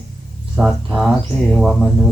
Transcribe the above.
สัตถา เทวมนุ